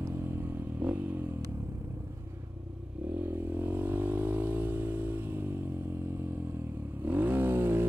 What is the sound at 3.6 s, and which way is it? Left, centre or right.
Vehicle, right.